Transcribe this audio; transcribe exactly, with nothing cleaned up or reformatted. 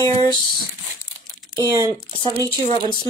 And seventy-two Robin Smith.